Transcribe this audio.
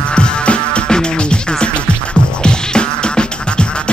Dinamo Moscou.